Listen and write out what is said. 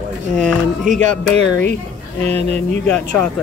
And he got berry, and then you got chocolate.